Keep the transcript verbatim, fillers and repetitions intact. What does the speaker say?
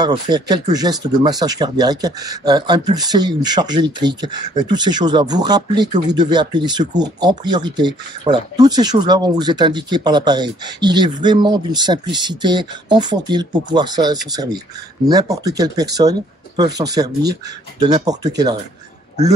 Faire quelques gestes de massage cardiaque, euh, impulser une charge électrique, euh, toutes ces choses-là. Vous rappelez que vous devez appeler les secours en priorité. Voilà, toutes ces choses-là vont vous être indiquées par l'appareil. Il est vraiment d'une simplicité enfantine pour pouvoir s'en servir. N'importe quelle personne peut s'en servir de n'importe quel âge. Le